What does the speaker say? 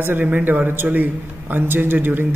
Remained virtually unchanged during.